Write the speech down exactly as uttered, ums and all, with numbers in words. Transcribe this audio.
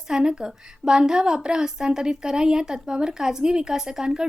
स्थानकं बांधा, वापरा, हस्तांतरित करा या तत्वावर खाजगी विकासकांकडून.